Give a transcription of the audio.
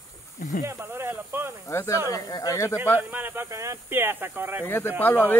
Bien, valores se lo ponen. En este palo empieza a correr. En este palo.